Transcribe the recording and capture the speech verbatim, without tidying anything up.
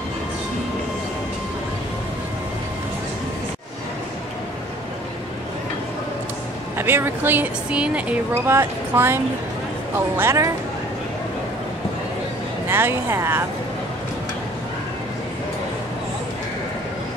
Have you ever cle- seen a robot climb a ladder? Now you have.